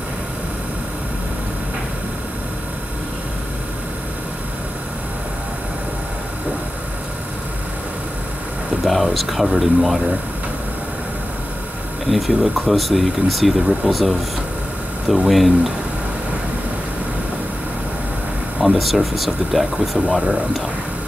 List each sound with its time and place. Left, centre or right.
8.8 s speech: centre
12.1 s speech: centre
15.2 s speech: centre
18.6 s speech: centre
20.1 s speech: right